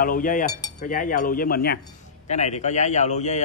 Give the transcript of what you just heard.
Lưu với có giá giao lưu với mình nha. Cái này thì có giá giao lưu với.